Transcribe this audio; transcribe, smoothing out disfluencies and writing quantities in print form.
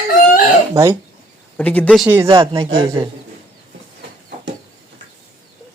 ভাই, ওটা কি দেশি জাত নাকি? এসে?